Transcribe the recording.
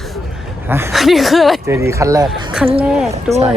นี่คืออะไร เจดีย์ขั้นแรก ขั้นแรกด้วย